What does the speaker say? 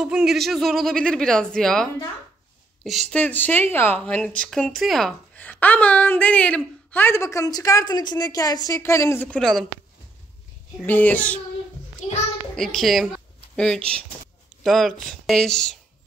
Topun girişi zor olabilir biraz ya. Neden? İşte şey ya, hani çıkıntı ya. Aman deneyelim. Haydi bakalım, çıkartın içindeki her şeyi, kalemizi kuralım. 1, 2, 3, 4, 5.